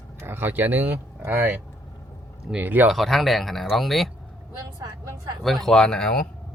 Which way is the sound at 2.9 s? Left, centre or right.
Centre.